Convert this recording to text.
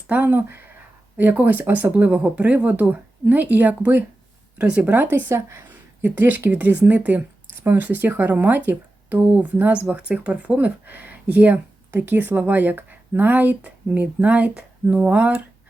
Стану, якогось особливого приводу. Ну і якби розібратися і трішки відрізнити з-поміж усіх ароматів, то в назвах цих парфумів є такі слова, як Night, Midnight, Noir.